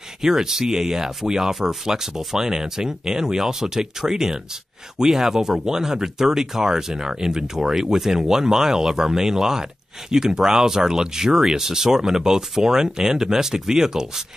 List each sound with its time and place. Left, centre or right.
0.2 s speech: centre